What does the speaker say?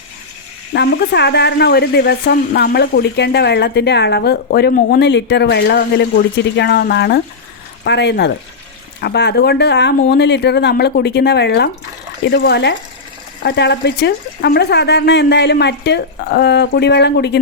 നമുക്ക് സാധാരണ ഒരു ദിവസം നമ്മൾ കുടിക്കേണ്ട വെള്ളത്തിന്റെ അളവ് ഒരു 3 ലിറ്റർ വെള്ളമെങ്കിലും കുടിച്ചിരിക്കണമെന്നാണ് പറയുന്നത്. അപ്പോൾ അതുകൊണ്ട് ആ 3 ലിറ്റർ നമ്മൾ കുടിക്കുന്ന വെള്ളം ഇതുപോലെ തിളപ്പിച്ച് നമ്മൾ സാധാരണ എന്തായാലും മറ്റ് കുടിവെള്ളം കുടിക്കുന്ന.